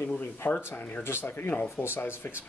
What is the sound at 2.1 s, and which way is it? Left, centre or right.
Speech, left.